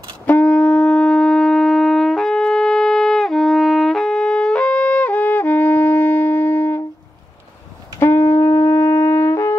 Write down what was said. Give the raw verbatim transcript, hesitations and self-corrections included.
(no speech)